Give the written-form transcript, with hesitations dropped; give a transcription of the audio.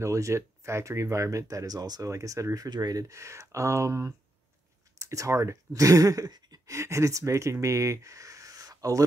A legit factory environment that is also, like I said, refrigerated. It's hard. And it's making me a little